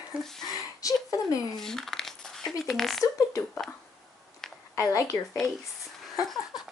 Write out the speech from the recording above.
Shoot for the moon. Everything is super duper. I like your face.